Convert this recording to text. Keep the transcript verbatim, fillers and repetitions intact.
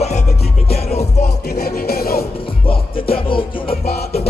Forever keep it ghetto, funk and heavy metal. Fuck the devil, unify the.